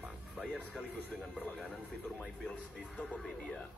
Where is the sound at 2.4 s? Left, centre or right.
Left.